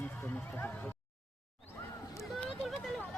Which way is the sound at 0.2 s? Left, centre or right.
Left.